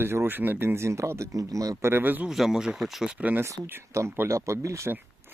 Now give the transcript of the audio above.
Гроші на бензин тратить, ну, думаю, перевезу вже, може, хоч щось принесуть, там поля побільше.